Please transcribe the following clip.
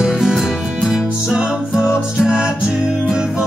Some folks try to.